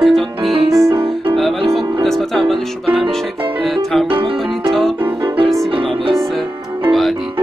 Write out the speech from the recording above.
کتاب نیست، ولی خب قسمت اولش رو به همین شکل تمرین بکنید تا برسیم به مباحث بعدی.